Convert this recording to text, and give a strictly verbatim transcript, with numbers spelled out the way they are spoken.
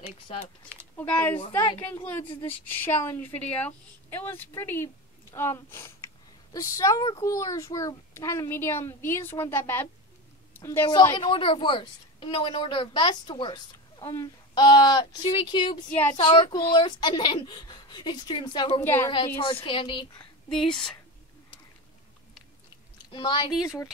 Except. Well, guys, that concludes this challenge video. It was pretty, um, the sour coolers were kind of medium. These weren't that bad. They were like, so in order of worst. No, in order of best to worst. Um, uh, Chewy Cubes, yeah, sour chew coolers, and then extreme sour yeah, warheads, these, hard candy. These. My these were.